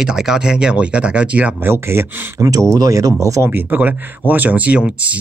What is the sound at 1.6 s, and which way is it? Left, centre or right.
Speech, right.